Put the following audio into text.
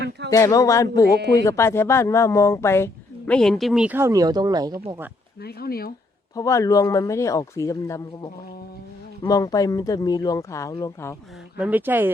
แต่เมื่อวานปู่ก็คุยกับป้าแถวบ้านว่ามองไป ไม่เห็นจะมีข้าวเหนียวตรงไหนเขาบอกอะ ไหนข้าวเหนียว เพราะว่ารวงมันไม่ได้ออกสีดำๆเขาบอก อ๋อ มองไปมันจะมีรวงขาวรวงขาว มันไม่ใช่